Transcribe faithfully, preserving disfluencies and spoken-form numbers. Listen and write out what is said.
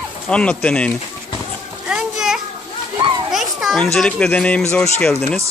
Anlat deneyini. Önce beş tane Öncelikle deneyimize hoş geldiniz.